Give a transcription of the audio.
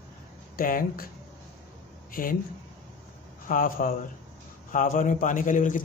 Tank in half hour. Half hour में पानी का लेवल कितना?